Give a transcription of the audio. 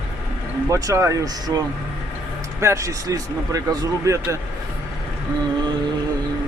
Вбачаю, що перший слід, наприклад, зробити.